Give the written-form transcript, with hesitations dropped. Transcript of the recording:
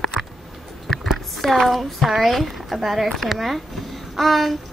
So, sorry about our camera.